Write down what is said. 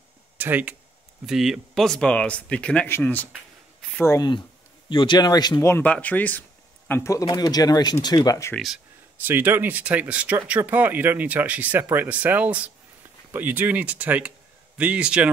Take the busbars, the connections from your generation 1 batteries, and put them on your generation 2 batteries. So you don't need to take the structure apart, you don't need to actually separate the cells, but you do need to take these